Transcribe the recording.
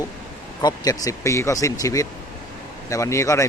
ครบ 70 ปีก็สิ้นชีวิต แต่วันนี้ก็ได้